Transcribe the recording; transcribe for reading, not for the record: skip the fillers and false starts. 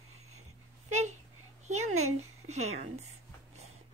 Human hands.